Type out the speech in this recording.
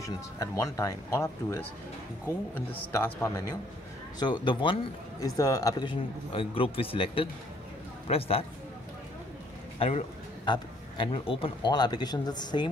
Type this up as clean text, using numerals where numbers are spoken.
At one time, all I have to do is go in this taskbar menu. So the one is the application group we selected. Press that, and we'll open all applications at the same.